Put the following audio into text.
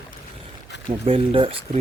മൊബൈലിന്റെ സ്ക്രീൻ.